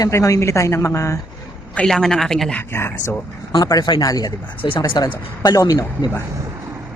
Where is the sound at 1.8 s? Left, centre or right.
Centre.